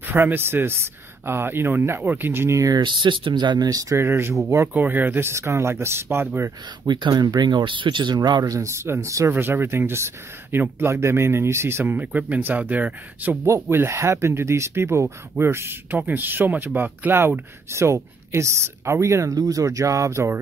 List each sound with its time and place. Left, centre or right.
0.0 s speech: right
2.7 s speech: right
3.6 s speech: right
4.0 s speech: right
5.3 s speech: right
6.9 s speech: right
8.5 s speech: right
9.3 s speech: right
13.5 s speech: right
17.6 s speech: right
19.3 s speech: right